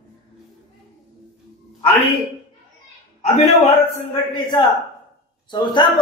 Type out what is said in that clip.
आणि अभिनव भारत संघटनेचा संस्थापक.